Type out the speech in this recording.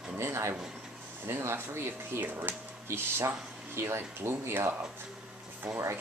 And then after he appeared, he like blew me up before I